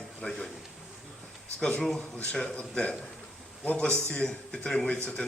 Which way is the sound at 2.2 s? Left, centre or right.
Centre.